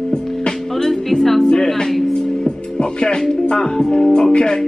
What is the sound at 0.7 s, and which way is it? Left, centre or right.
Music, centre.